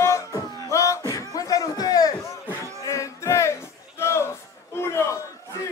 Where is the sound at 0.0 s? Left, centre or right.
Left.